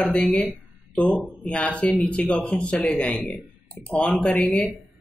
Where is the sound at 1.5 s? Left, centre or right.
Centre.